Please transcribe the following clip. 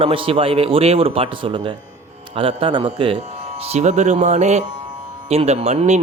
நம சிவாயவே ஒரே ஒரு பாட்டு சொல்லுங்க. அதைத்தான் நமக்கு சிவபெருமானே இந்த மண்ணின்